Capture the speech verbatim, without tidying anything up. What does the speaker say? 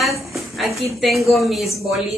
Aquí tengo mis bolitas.